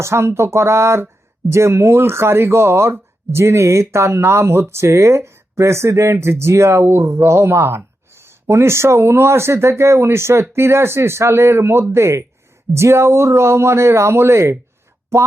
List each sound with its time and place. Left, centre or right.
0.0 s speech: right